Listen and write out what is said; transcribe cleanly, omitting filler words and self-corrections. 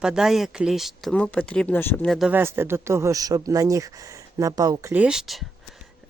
Нападає кліщ, тому потрібно, щоб не довести до того, щоб на них напав кліщ.